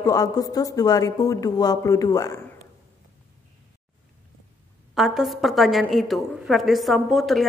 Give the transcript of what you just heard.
Agustus 2022. Atas pertanyaan itu, Ferdy Sambo terlihat